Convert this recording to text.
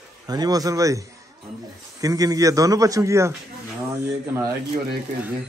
हाँ जी मोहसिन भाई, किन किन की है? दोनों बच्चों की है? हाँ, ये एक अनाया की और एक ये।